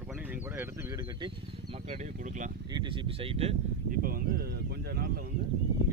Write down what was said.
பண்ணி நீங்கள் கூட எடுத்து வீடு கட்டி மக்களிடையே கொடுக்கலாம். டிடிசிபி சைட்டு இப்போ வந்து கொஞ்ச நாளில் வந்து.